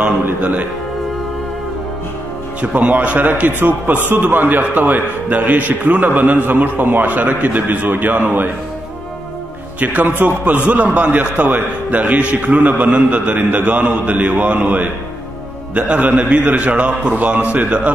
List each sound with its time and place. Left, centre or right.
0.4 s a man's voice: right
2.6 s a man's voice: right
9.8 s a man's voice: right